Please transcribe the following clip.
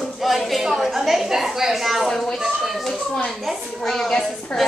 So which ones were your guesses correct?